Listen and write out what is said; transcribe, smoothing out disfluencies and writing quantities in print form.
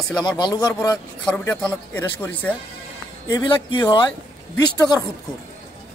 আছিল আমাৰ বালুগাঁৱৰ পৰা খাৰুপেটীয়া থানাত এৰেষ্ট কৰিছে। এইবিলাক কি হয়, 20 টকাৰ সুদখোৰ।